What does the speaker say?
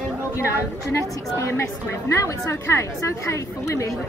You know, genetics being messed with. Now it's okay. It's okay for women.